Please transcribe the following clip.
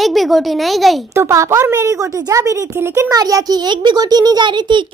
एक भी गोटी नहीं गई। तो पापा और मेरी गोटी जा भी रही थी, लेकिन मारिया की एक भी गोटी नहीं जा रही थी।